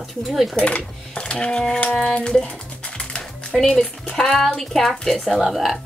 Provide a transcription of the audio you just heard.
It's really pretty. And her name is Cali Cactus. I love that.